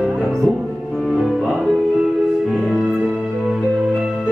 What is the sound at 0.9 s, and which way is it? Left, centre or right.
Music, centre.